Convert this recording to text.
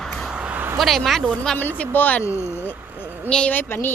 บ่ได้มาโดนว่ามันสิบ่อน ใหญ่ไว้ปานนี้